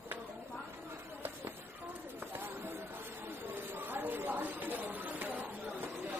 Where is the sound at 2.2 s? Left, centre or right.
Right.